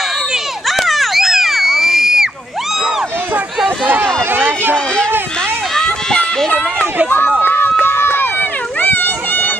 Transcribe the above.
So that's the last game. They picks him up.